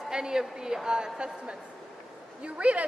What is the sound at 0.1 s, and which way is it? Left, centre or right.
A woman's voice, centre.